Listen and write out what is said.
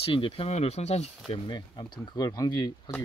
이제 표면을 손상시키기 때문에 아무튼 그걸 방지하기.